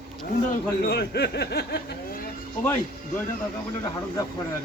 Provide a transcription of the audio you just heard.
কোনটা খালি? ও ভাই, দইটা দরকার বলে ওটা হাড়ত যা খোয়া।